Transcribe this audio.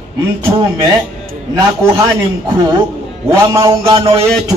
Mtume na kuhani mkuu wa maungano yetu.